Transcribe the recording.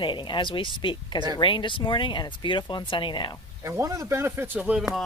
As we speak, because it rained this morning and it's beautiful and sunny now. And one of the benefits of living on